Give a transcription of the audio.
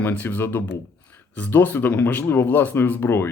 Найманців за добу. З досвідом і, можливо, власною зброєю.